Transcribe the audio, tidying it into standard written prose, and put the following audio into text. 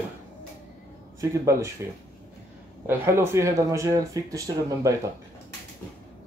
فيك تبلش فيه. الحلو في هذا المجال فيك تشتغل من بيتك.